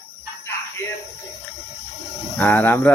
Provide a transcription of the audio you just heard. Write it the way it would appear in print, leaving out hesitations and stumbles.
আর আমরা।